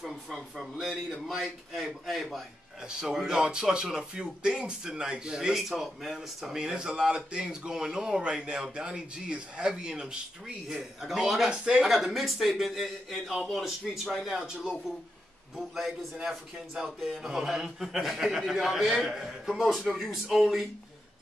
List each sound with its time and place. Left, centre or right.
0.0 s a man's voice: centre
11.9 s a man's voice: centre